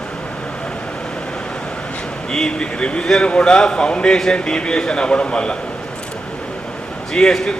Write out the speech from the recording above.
ఈ రివిజన్ కూడా foundation deviation అవ్వడం వల్ల జిఎస్టీ.